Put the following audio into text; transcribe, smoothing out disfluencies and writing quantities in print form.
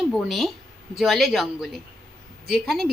বনে, জলে, জঙ্গলে, যেখানে।